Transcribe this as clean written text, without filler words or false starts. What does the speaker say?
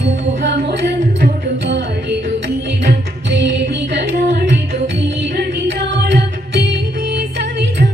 മോഹമുടൻപൊടു പാടിടു വീണം വേണികളാടിടു വീരടി താളം. ദേവി സവിധം.